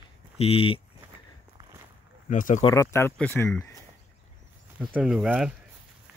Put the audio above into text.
Y nos tocó rotar pues en otro lugar.